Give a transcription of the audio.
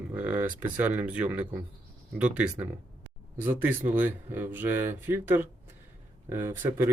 Спеціальним зйомником дотиснемо. Затиснули вже фільтр. Все.